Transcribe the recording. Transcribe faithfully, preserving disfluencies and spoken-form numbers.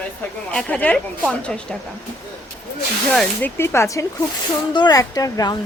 এক হাজার পঞ্চাশ টাকা। ভিউয়ার্স, দেখতেই পাচ্ছেন খুব সুন্দর একটা গ্রাউন্ড।